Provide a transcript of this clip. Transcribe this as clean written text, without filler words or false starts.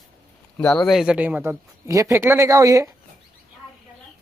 झाला जायचा टाइम आता. हे फेकलं नाही का हो हे?